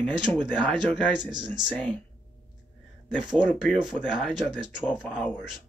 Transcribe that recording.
Combination with the Hydra, guys, is insane. The photoperiod for the Hydra is 12 hours.